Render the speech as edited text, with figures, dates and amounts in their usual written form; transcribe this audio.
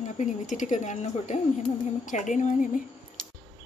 අපි නිවිති ටික ගන්නකොට මෙහෙම මෙහෙම කැඩෙනවනේ මේ.